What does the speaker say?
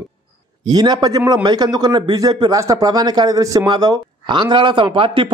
ఈ నేపథ్యంలో మైకందుకున్న బీజేపీ రాష్ట్ర ప్రధాన కార్యదర్శి మాధవ్ ఆంధ్రాలో తమ పార్టీ